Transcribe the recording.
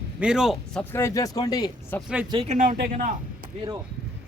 మీరు సబ్స్క్రైబ్ చేసుకోండి. సబ్స్క్రైబ్ చేయకుండా ఉంటే కనుక మీరు.